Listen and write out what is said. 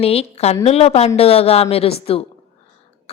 కన్నుల పండుగగా మెరుస్తూ.